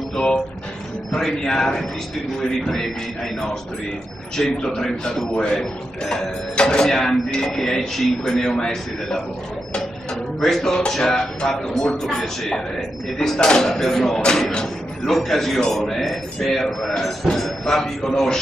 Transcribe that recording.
Premiare, distribuire i premi ai nostri 132 premiandi e ai 5 neomaestri del lavoro. Questo ci ha fatto molto piacere ed è stata per noi l'occasione per farvi conoscere.